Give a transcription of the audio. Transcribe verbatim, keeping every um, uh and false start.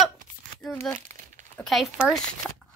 The, okay, first.